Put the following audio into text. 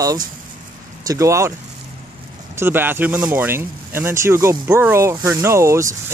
To go out to the bathroom in the morning, and then she would go burrow her nose.